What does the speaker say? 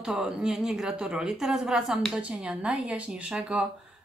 To nie gra to roli. Teraz wracam do cienia najjaśniejszego.